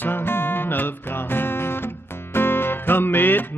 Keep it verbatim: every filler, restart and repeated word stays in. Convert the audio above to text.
Son of God. Commit.